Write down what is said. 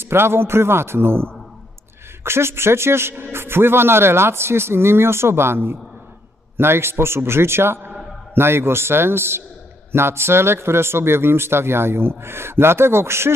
Sprawą prywatną. Krzyż przecież wpływa na relacje z innymi osobami, na ich sposób życia, na jego sens, na cele, które sobie w nim stawiają. Dlatego krzyż